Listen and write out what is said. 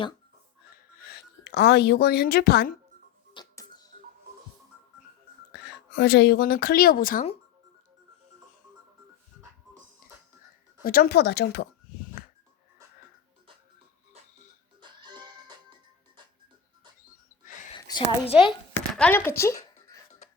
아, 이건 현질판. 자, 이거는 클리어 보상. 점퍼다, 점퍼. 자, 이제 다 깔렸겠지?